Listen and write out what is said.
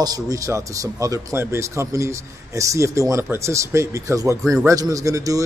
Also reach out to some other plant-based companies and see if they want to participate, because what Green Regimen is going to do